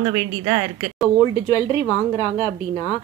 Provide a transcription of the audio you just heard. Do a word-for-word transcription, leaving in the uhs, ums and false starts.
வேண்டியதாக இருக்குது. Old jewellery வாங்குறாங்க அப்படின்னா.